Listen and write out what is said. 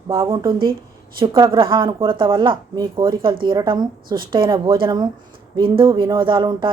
బాగుంటుంది. శుక్రగ్రహ అనుకూలత వల్ల మీ కోరికలు తీరటము, సుష్టైన భోజనము, విందు వినోదాలు ఉంటాయి.